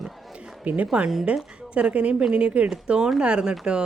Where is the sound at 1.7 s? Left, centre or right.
Right.